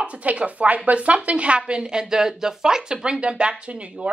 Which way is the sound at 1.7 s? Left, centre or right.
Centre.